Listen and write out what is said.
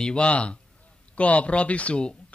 นี้ว่า ก็เพราะภิกษุ